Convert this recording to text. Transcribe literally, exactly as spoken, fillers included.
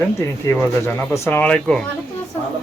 তিনি কি বলতে চান? আপু, আসসালামু আলাইকুম। ওয়ালাইকুম আসসালাম।